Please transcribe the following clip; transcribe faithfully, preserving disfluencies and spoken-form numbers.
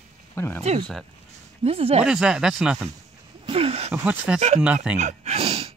Wait a minute, what Dude, is that? This is it. What is that? That's nothing. What's that's nothing.